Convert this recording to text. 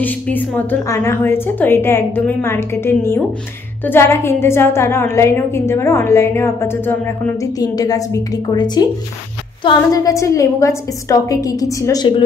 Piece মতন আনা হয়েছে। তো এটা একদমই মার্কেটে নিউ। তো যারা কিনতে চাও তারা অনলাইনেও কিনতে পারো। অনলাইনেও আপাতত আমরা এখন অবধি 3টে গাছ বিক্রি করেছি। তো আমাদের কাছে লেবু গাছ স্টকে কী কী ছিল সেগুলো।